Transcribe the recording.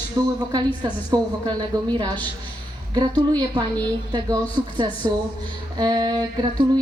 Były wokalista zespołu wokalnego Miraż. Gratuluję Pani tego sukcesu. Gratuluję.